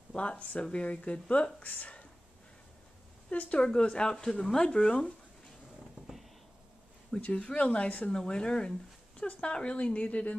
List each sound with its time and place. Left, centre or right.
0.1 s speech: left
3.3 s speech: left
7.2 s speech: left
8.1 s speech: centre